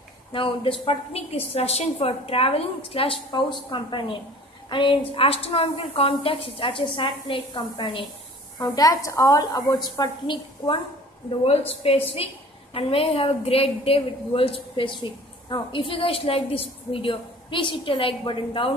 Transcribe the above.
Now the Sputnik is Russian for traveling slash spouse companion, and in its astronomical context it's actually a satellite companion. Now that's all about Sputnik 1, the World Space Week, and may you have a great day with World Space Week. Now if you guys like this video, please hit the like button down.